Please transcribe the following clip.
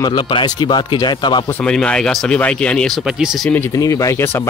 मतलब प्राइस की बात की जाए तब आपको समझ में आएगा। सभी बाइक यानी 125 सीसी में जितनी भी बाइक है सब।